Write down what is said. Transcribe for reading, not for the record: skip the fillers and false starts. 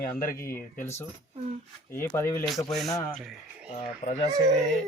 మీ అందరికీ తెలుసు. ఏ పదవి లేకపోయినా ప్రజాసేవే.